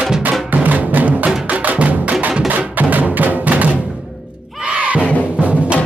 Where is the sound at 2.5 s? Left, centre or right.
Right.